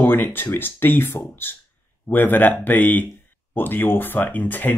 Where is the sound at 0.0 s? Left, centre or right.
Left.